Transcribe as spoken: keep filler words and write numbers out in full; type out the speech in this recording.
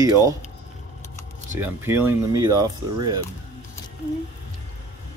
Peel. See, I'm peeling the meat off the rib. Mm-hmm.